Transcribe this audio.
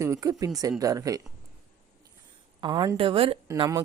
பின் சென்றார்கள். ஆண்டவர்.